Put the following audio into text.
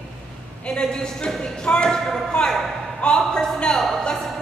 And I do strictly charge and require all personnel of lesser